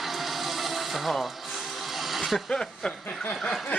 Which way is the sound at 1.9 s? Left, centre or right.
Centre.